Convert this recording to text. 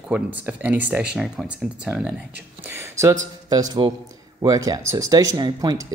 Coordinates of any stationary points and determine their nature. So let's first of all work out. So stationary point.